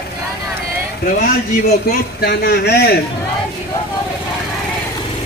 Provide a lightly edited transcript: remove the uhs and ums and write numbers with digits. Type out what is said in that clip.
प्रवाल जीवों को बचाना है।